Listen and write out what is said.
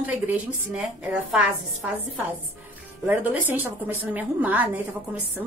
a igreja em si, né? Era fases, fases e fases. Eu era adolescente, tava começando a me arrumar, né? Tava começando